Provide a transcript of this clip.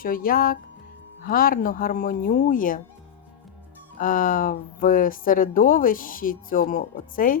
Що як гарно гармонює в середовищі цьому оцей.